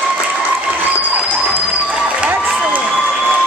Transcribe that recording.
Excellent.